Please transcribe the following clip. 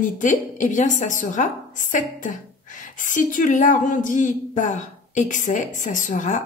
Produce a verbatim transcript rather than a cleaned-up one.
Unité, eh bien ça sera sept. Si tu l'arrondis par excès, ça sera